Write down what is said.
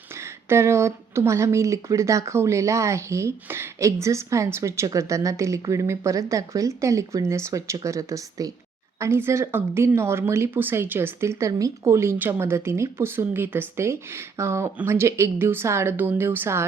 तर तुम्हाला मी लिक्विड दाखवलेलं आहे. एक्झॉस्ट फॅन स्वच्छ करताना ते लिक्विड मी परत दाखवेल, त्या लिक्विडने स्वच्छ करत असते. आणि जर अगदी नॉर्मली पुसायचे असतील तर मी कोलिनच्या मदतीने पुसून घेत असते. म्हणजे एक दिवसाआड, 2 दिवसाआड.